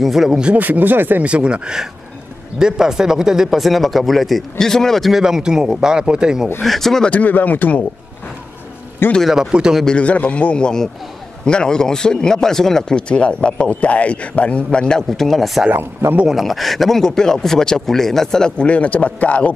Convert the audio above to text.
Mvula mosusu na esala émission kuna, deux parcelles bakuta, deux parcelles na bakabula te. Yo somona bato mibale ba mutu moko baka na portail moko, somona bato mibale ba mutu moko. Yo moto okenda bapoto yango ebele, oza na bambongo yango. Nga nakoyoka yango soni. Nga mpana soki na clôtural baportail, bandako tu, nga nasala yango na mbongo na nga. Nabomi kopera akufa, batya couleur, nasala couleur, natya bacarreaux.